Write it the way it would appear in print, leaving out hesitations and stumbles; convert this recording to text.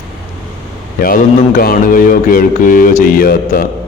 യാതൊന്നും കാണുകയോ കേൾക്കുകയോ ചെയ്യാത്ത.